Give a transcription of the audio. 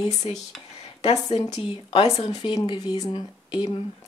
Mäßig. Das sind die äußeren Fäden gewesen, eben.